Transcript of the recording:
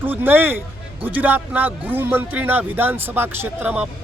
એટલું જ નહીં, ગુજરાતના ગૃહમંત્રીના વિધાનસભા ક્ષેત્રમાં.